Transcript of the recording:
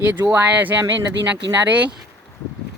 એ જોવા આવ્યા છે અમે નદીના કિનારે.